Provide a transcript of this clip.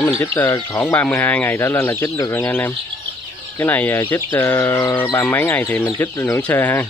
Mình chích khoảng 32 ngày trở lên là chích được rồi nha anh em. Cái này chích ba mấy ngày thì mình chích nửa C ha.